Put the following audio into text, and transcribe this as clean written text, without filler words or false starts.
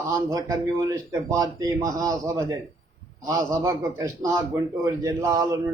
Andhra communist party మహాసభ జరిగింది. ఆ సభకు కృష్ణా, గుంటూరు జిల్లాల నుండి.